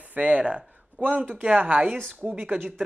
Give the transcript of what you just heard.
Fera. Quanto que é a raiz cúbica de